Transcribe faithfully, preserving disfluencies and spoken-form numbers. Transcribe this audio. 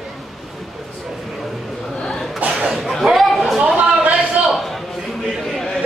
Komm, nochmal Wechsel!